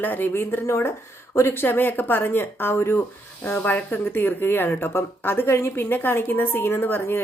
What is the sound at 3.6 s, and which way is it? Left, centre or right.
A woman's voice, left.